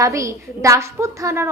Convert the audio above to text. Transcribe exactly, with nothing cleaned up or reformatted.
দাবি দাসপুর থানার।